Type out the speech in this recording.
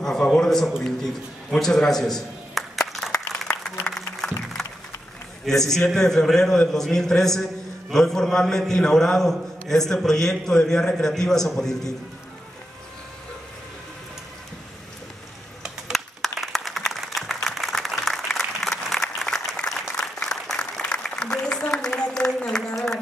A favor de Zapotiltic. Muchas gracias. 17 de febrero del 2013, doy formalmente inaugurado este proyecto de vía recreativa Zapotiltic. De esta manera queda inaugurada la